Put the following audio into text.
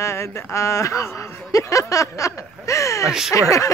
I swear.